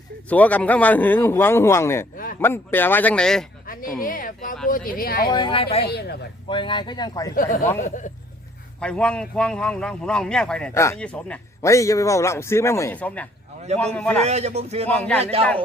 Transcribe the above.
สัวกำคำว่าหึงหวงห่วงเนี่ยมันแปลว่าจังไหน อันนี้เนี่ยปลาบัวที่พี่ไอ้ เอาง่ายๆไป โอ้ยไงคือยังข่อยห่วง ข่อยห่วงห้องน้องน้องเมียข่อยเนี่ยจะไม่ยี่สมเนี่ย ไว้อย่าไปเว้าเราซื้อแม่หมวย ยี่สมเนี่ย อย่าบ่งซื้ออย่าบ่งซื้อน้องเมียเจ้า